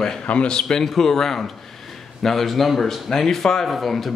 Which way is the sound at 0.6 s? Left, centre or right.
Centre.